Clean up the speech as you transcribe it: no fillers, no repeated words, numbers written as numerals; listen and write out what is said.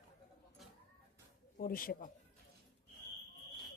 পরিষেবা।